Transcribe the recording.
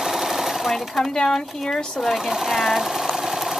I'm going to come down here so that I can add